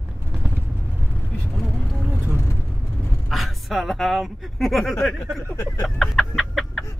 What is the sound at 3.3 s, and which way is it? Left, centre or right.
Speech, centre.